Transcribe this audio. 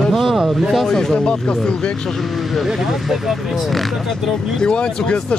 Aha, Mikasa I zębatka z tyłu większa, żeby wiesz. Taka drobniutka. I łańcuch jest też.